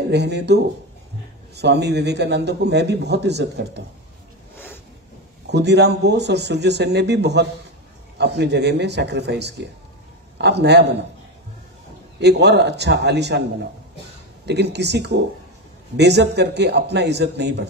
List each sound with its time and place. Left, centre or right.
0.1 s a man's voice: right
5.5 s a man's voice: right
12.2 s a man's voice: right
14.4 s a man's voice: right